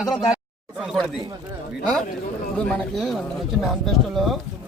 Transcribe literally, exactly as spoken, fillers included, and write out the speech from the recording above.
ఆ? ఇప్పుడు మనకి వచ్చి మేనిఫెస్టోలో.